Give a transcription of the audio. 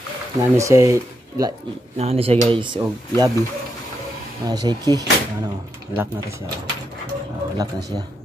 Nani siya guys og yabi. Siya key. Ano, lock na to siya. Oh, lock na siya.